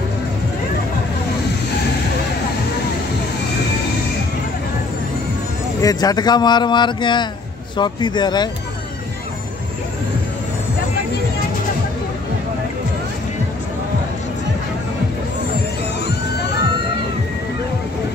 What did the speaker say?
ये झटका मार मार के सॉफ्टी दे रहे।